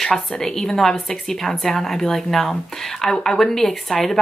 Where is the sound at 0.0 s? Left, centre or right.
Centre.